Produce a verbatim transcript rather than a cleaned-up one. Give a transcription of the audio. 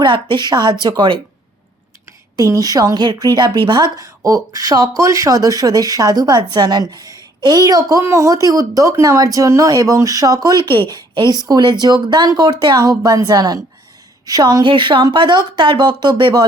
রাখতে সাহায্য করে। তিনি সংঘের ক্রীড়া বিভাগ ও সকল সদস্যদের সাধুবাদ জানান এই রকম মহতি উদ্যোগ নেওয়ার জন্য এবং সকলকে এই স্কুলে যোগদান করতে আহ্বান জানান। সংঘের সম্পাদক তার বক্তব্যে বলেন।